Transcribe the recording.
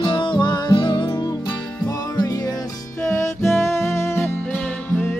Oh, I long for yesterday.